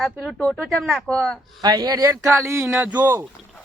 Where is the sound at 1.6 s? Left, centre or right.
Right.